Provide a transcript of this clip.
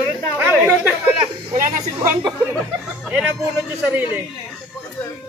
Wala na si Juan. Eh, nabunot yung sarili.